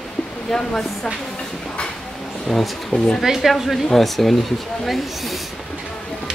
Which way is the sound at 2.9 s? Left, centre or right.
Centre.